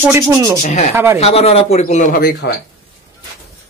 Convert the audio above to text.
পরিপূর্ণ। হ্যাঁ, খাবার ওরা পরিপূর্ণভাবেই খাওয়ায়।